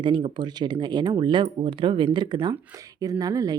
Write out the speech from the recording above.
இதை நீங்கள் பொரிச்சு எடுங்க. ஏன்னா உள்ளே ஒரு தடவை வெந்திருக்கு தான், இருந்தாலும்.